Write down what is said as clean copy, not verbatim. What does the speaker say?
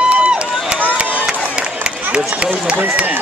Which played in the first half.